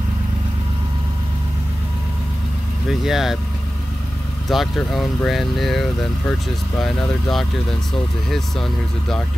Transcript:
But yeah, doctor owned brand new, then purchased by another doctor, then sold to his son who's a doctor.